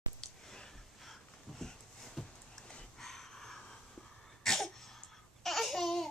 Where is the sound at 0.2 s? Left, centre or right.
Centre.